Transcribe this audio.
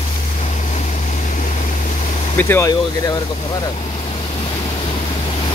¿Viste, Babi, vos que querías ver cosas raras?